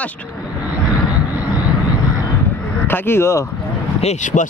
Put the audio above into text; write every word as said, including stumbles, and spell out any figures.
થાકી ગયો. હે બસ.